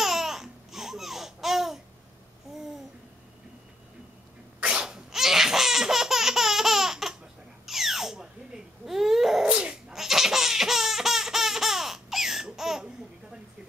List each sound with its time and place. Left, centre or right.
0.0 s babbling: centre
4.6 s laughter: centre
7.6 s babbling: centre
8.8 s baby cry: centre
9.5 s dog: centre
9.9 s baby laughter: centre